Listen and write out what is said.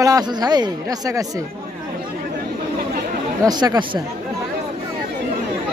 जस्तो छ है, रस्सा कस्से रस्सा कस्सा।